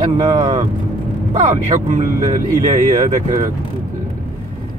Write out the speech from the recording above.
ان الحكم الإلهي هذاك.